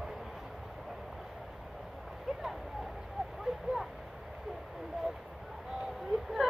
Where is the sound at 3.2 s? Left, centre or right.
Centre.